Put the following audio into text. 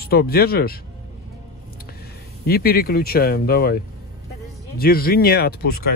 Стоп, держишь? И переключаем, давай. Подожди. Держи, не отпускай.